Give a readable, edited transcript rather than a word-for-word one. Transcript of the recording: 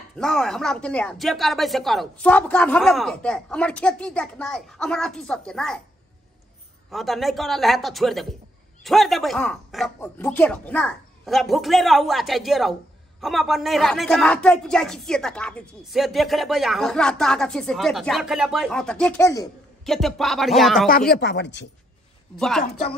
नहि हमरा बुते नहि हैत। जे करबै से करू। सब काम हमरा बुते हेतै, हमर खेती देखनाइ, हमर अथी सब केनाइ। हाँ तऽ नहि करल है तऽ छोड़ि देबै, छोड़ि देबै। हाँ भूखे रहबै ना? भूखले रहू आ चाहे जे रहू, हम अपन नहीं नहि केना टपि जाइ छी से देखा दै छी। से देख लेबै अहाँ। ककरा ताकत छै से टपि जाय। देख लेबै। हाँ तऽ देखे लेब। कते पावर या। हाँ तऽ पावरे पावर छै। चल।